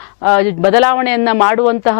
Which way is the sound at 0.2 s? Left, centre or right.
Left.